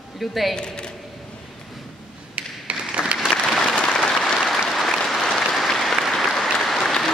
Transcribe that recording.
Людей.